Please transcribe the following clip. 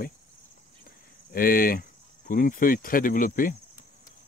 Et pour une feuille très développée,